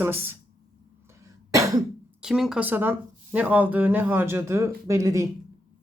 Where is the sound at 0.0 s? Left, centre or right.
Centre.